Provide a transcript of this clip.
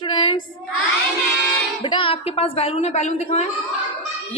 Students, बेटा आपके पास balloon है, बैलून दिखाएं।